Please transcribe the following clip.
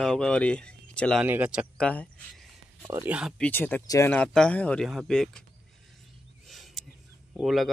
होगा। और ये चलाने का चक्का है और यहाँ पीछे तक चैन आता है और यहाँ पे एक वो लगा।